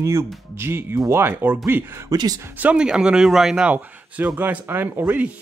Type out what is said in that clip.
GUI or GUI, which is something I'm gonna do right now. So guys, I'm already